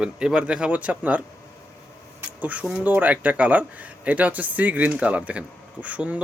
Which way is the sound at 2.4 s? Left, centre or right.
Centre.